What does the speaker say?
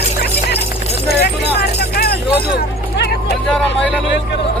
పెద్ద ఎత్తున ఈరోజు బంజారా మహిళలు.